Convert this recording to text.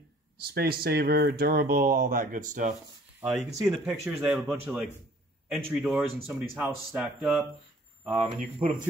Space saver, durable, all that good stuff. You can see in the pictures they have a bunch of like entry doors in somebody's house stacked up, and you can put them two